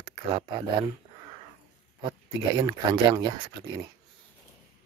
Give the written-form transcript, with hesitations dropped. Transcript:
kelapa dan pot 3 in keranjang ya, seperti ini.